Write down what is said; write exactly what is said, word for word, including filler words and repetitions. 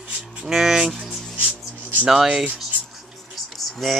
Nine. Nine.